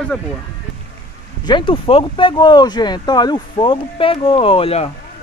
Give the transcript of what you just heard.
Coisa boa. Gente, o fogo pegou, gente. Olha, o fogo pegou, olha.